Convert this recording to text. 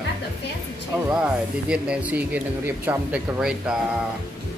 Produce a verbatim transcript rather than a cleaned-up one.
Alright ទីទៀត Nancy គេនឹងរៀបចំ decorate.